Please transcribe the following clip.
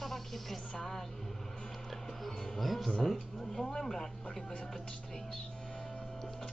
Estava aqui a pensar. However, Vou-me lembrar de qualquer coisa para te distrair.